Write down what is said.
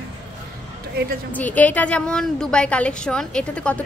এটা জি, এটা যেমন দুবাই কালেকশন, এটাতে কত?